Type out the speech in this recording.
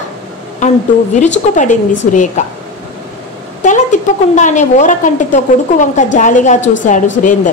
అంటూ విరుచుకుపడింది సురేఖ. తల తిప్పకుండానే ఓరకంటితో కొడుకు వంక జాలిగా చూశాడు సురేందర్.